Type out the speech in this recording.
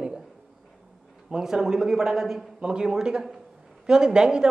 එක. මං ඉස්සෙල්ලා මුලින්ම කිව්වේ පටන් ගද්දි මම කිව්වේ මුල් ටික. පින්වත්නි දැන් හිතලා.